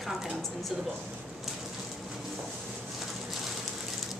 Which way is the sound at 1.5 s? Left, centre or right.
Centre.